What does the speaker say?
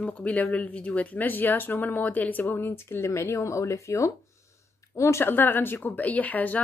المقبلة ولا الفيديوهات الماجيه، شنو هما المواضيع اللي تبغوني نتكلم عليهم اولا فيهم. وان شاء الله راه غنجيكم باي حاجة.